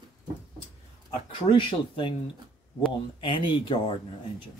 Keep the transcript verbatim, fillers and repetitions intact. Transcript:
A crucial thing on any Gardner engine.